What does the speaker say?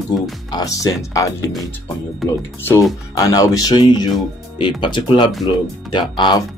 Google AdSense ad limit on your blog. So, and I'll be showing you a particular blog that have